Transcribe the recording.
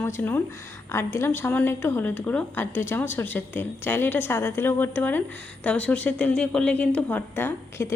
নুন, আর দিলাম সামান্য একটু হলুদ গুঁড়ো আর 2 চামচ সর্ষের তেল। চাইলে এটা সাদা তেলেও করতে পারেন, তবে সর্ষের তেল দিয়ে করলে কিন্তু ভর্তা খেতে।